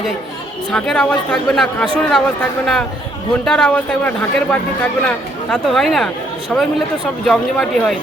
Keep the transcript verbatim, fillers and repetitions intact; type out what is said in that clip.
যায়। শাঁখের আওয়াজ থাকবে না, কাঁসরের আওয়াজ থাকবে না, ঘন্টার আওয়াজ থাকবে না, ঢাকের বাদ্যি থাকবে না, তা তো হয় না। সবাই মিলে তো সব জমজমাটি হয়।